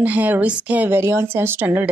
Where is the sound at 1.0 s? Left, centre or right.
Right.